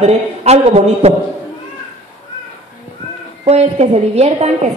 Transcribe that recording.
Algo bonito. Pues que se diviertan, que se